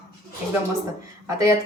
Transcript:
एकदम मस्त. आता यात.